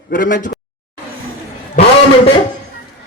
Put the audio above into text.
విరమించు. భావం అంటే?